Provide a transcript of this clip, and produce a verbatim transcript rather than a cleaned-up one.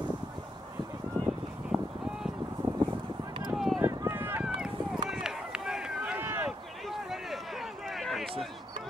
Obviously.